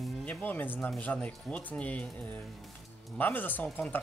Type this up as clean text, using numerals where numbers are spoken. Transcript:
Nie było między nami żadnej kłótni. Mamy ze sobą kontakt.